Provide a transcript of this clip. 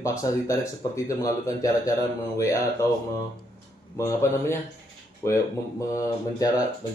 Paksa ditarik seperti itu melalui cara-cara WA atau apa namanya,